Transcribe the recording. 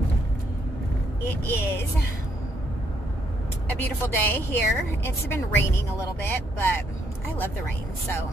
It is a beautiful day here. It's been raining a little bit, but I love the rain, so.